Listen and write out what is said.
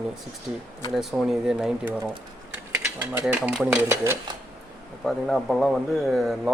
60, இதில் சோனி இதே 90 வரும். நிறைய கம்பெனிங்க இருக்குது. பார்த்திங்கன்னா அப்போல்லாம் வந்து.